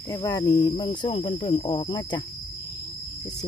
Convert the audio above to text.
แต่ว่านี่เบิ่งทรงเพิ่นเพิ่งออกมาจ้ะ สิ